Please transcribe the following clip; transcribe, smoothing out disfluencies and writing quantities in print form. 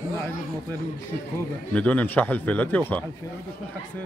ܢܥܝܡܐ ܕܡܛܐ ܠܗ ܐܘ ܕܫܢܐ ܕܟܘܒܥ. ܡܝܕܘܢܐ ܡܫܚܠܦܐ، ܠܬܝܐ ܗܘܟܐ؟ ܡܫܚܠܦܐ، ܐܘܥܕܐ ܟܠ ܚܐ